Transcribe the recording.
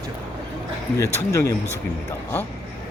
위에 천정의 모습입니다.